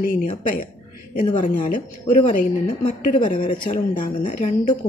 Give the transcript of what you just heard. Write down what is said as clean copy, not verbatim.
linear pair എന്ന് പറഞ്ഞാൽ ഒരു വരയിൽ നിന്ന് മറ്റൊരു വര വരച്ചാൽ ഉണ്ടാകുന്ന രണ്ട്